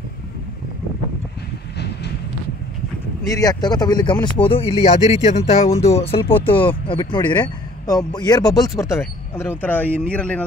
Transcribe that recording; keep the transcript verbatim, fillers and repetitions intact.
ನೀರಿಗೆ ಹಾಕಿದಾಗ ತಾವು ಇಲ್ಲಿ ಗಮನಿಸ್ಬೋದು, ಇಲ್ಲಿ ಯಾವುದೇ ರೀತಿಯಾದಂತಹ ಒಂದು ಸ್ವಲ್ಪ ಹೊತ್ತು ಬಿಟ್ಟು ನೋಡಿದರೆ ಏರ್ ಬಬಲ್ಸ್ ಬರ್ತವೆ. ಅಂದರೆ ಒಂಥರ ಈ ನೀರಲ್ಲಿ.